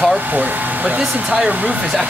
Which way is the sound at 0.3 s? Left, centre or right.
Right.